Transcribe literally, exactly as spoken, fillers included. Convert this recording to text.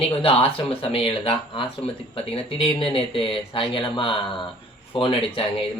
இன்றைக்கி வந்து ஆசிரம சமையல் தான். ஆசிரமத்துக்கு பார்த்தீங்கன்னா திடீர்னு நேற்று சாயங்காலமாக ஃபோன் அடித்தாங்க. இது.